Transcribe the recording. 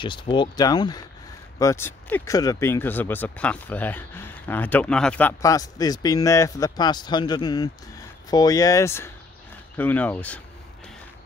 Just walk down, but it could have been because there was a path there. I don't know if that path has been there for the past 104 years. Who knows?